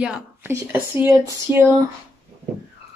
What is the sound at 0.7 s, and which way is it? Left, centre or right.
Speech, right.